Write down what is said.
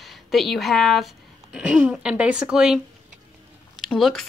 that you have and basically look